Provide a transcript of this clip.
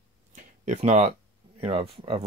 If not, you know, I've